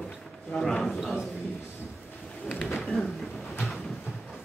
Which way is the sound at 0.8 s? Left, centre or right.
Centre.